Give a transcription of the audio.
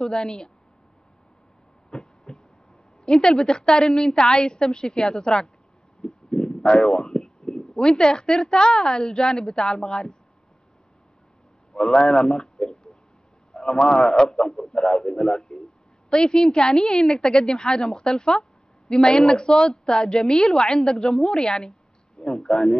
السودانية. انت اللي بتختار انه انت عايز تمشي فيها track. أيوه. وانت اخترت الجانب بتاع المغارز. والله أنا ما اخترت، أنا ما أصلا كنت راضي، لكن طيب في إمكانية انك تقدم حاجة مختلفة بما انك صوت جميل وعندك جمهور يعني؟ في إمكانية.